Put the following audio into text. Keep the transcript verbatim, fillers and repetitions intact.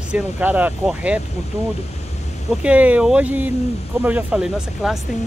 Sendo um cara correto com tudo. Porque hoje, como eu já falei, nossa classe tem